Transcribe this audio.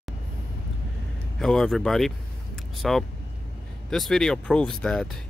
Hello everybody. So this video proves that